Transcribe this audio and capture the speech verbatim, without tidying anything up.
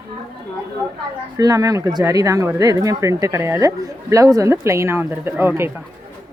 ஃபுல்லாமே உங்களுக்கு ஜரி தாங்க வருது. எதுவுமே பிரிண்ட்டு கிடையாது. ப்ளவுஸ் வந்து ப்ளைனாக வந்துடுது. ஓகேக்கா.